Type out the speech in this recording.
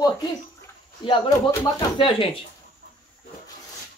Aqui. E agora eu vou tomar café, gente.